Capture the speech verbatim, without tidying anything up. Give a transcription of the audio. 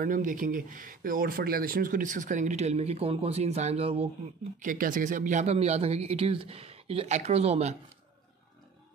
में हम देखेंगे और फर्टिलाइजेशन उसको डिस्कस करेंगे डिटेल में कि कौन कौन सी इंजाइम्स और वो कैसे कैसे। अब यहाँ पे हम याद रखें कि it is ये जो एक्रोसोम है।